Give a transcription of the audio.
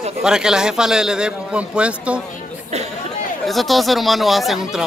Para que la jefa le dé un buen puesto. Eso todo ser humano hace en un trabajo.